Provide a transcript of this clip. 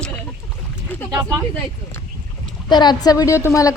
तर आजचा व्हिडिओ तुम्हाला.